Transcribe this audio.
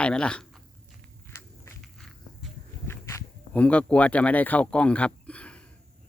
ไหมล่ะ ผมก็กลัวจะไม่ได้เข้ากล้องครับ